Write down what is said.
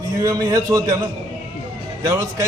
EVM हेच होत्या ना त्यावेळेस काही.